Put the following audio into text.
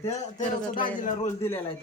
त्या दाजीला रोल दिलेला आहे.